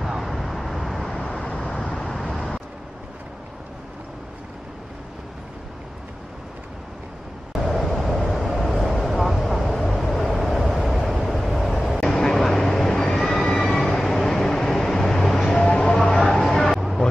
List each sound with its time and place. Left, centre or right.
0.0 s vehicle: centre
1.4 s vehicle: centre
2.0 s vehicle: centre
7.6 s vehicle: centre
12.0 s train: centre
15.6 s a sound: left
16.1 s music: centre